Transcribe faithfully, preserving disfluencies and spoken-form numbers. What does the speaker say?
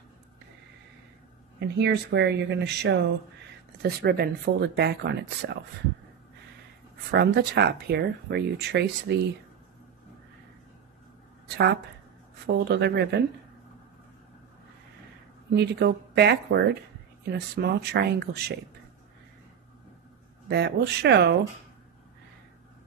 And here's where you're gonna show that this ribbon folded back on itself. From the top here, where you trace the top fold of the ribbon, you need to go backward in a small triangle shape. That will show